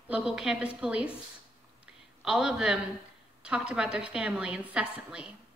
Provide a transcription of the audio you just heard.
Local campus police. All of them talked about their family incessantly.